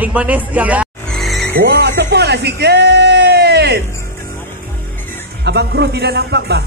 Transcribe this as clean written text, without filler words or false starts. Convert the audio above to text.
Manis jangan. Wah, tepuklah sikit. Abang kru tidak nampak, bah.